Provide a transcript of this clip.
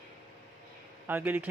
आगे लिखें।